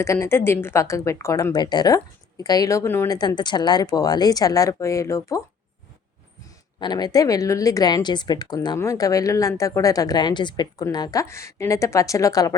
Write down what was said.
అందుకనైతే దింపి పక్కకు పెట్టుకోవడం బెటర్. ఇంకా ఈలోపు నూనె అంతా చల్లారిపోవాలి. చల్లారిపోయేలోపు మనమైతే వెల్లుల్లి గ్రైండ్ చేసి పెట్టుకుందాము. ఇంకా వెల్లుల్లి అంతా కూడా ఇలా గ్రైండ్ చేసి పెట్టుకున్నాక నేనైతే పచ్చడిలో కలప.